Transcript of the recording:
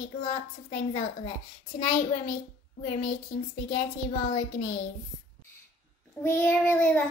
Make lots of things out of it. Tonight we're making spaghetti bolognese. We are really lucky.